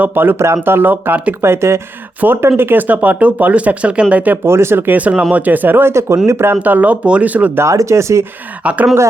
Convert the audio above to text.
పలు ప్రాంతాల్లో కార్తిక్పై అయితే 420 కేసుతో పాటు పలు సెక్షన్ల కింద అయితే పోలీసులు కేసులు నమోదు చేశారు. అయితే కొన్ని ప్రాంతాల్లో పోలీసులు దాడి చేసి అక్రమంగా